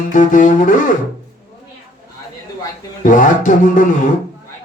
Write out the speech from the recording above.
దేవుడు వాక్యముండును.